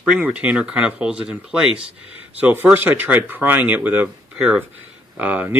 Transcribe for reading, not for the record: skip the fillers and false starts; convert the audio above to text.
Spring retainer kind of holds it in place. So first I tried prying it with a pair of